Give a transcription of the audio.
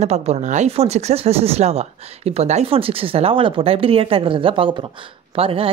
என்ன பார்க்க போகிறோம்னா iPhone 6s versus lava. இப்போ அந்த iPhone 6s லாவாவில் போட்டால் எப்படி ரியாக்ட் ஆகுறத பார்க்க போகிறோம். பாருங்கள்.